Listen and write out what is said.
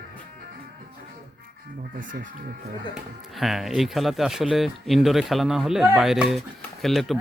হ্যাঁ, এই খেলাতে আসলে ইনডোরে খেলা না হলে বাইরে খেললে একটু।